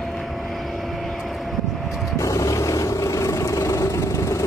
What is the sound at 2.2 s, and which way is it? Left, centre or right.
Vehicle, left.